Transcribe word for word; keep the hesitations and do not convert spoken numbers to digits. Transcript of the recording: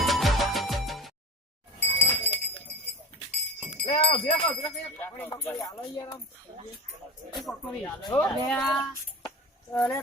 લે આ ઉભી રાખો, ઉભી રાખો યાર. પકોડી બકોડી હાલો યાર આમ. પકોડી. લે આ. અરે.